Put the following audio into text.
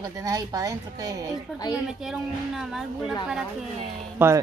Que tenés ahí para adentro, ¿qué es? Es porque me metieron una válvula para que...